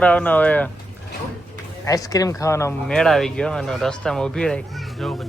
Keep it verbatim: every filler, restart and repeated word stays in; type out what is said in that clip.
હવે આઈસ્ક્રીમ ખાવાનો મેળ આવી ગયો અને રસ્તામાં ઊભી રાખી. જો.